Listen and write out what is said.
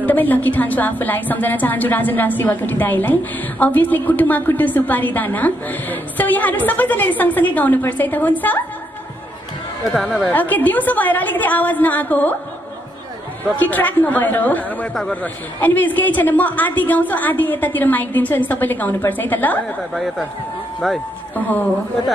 एकदमै लकी ठान्छु आफूलाई। सम्झन चाहन्छु राजन राज शिवाकोटी दाईलाई। अभियसली कुटुमा कुटु सुपारी दाना। सो यहाँहरू सबैजनाले सँगसँगै गाउनुपर्छ है त, हुन्छ? ओके, दिउँसो भएर अलिकति आवाज नआएको हो कि ट्र्याक नभएर हो? एनिवेज केही छैन, म आधी गाउँछु आधी यतातिर माइक दिन्छु अनि सबैले गाउनुपर्छ है त, ल। ओहो।